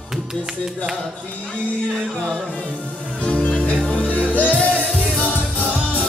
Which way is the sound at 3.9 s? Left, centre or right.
Left.